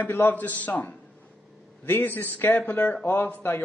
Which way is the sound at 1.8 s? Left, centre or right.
Left.